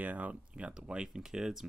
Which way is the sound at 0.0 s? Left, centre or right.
Right.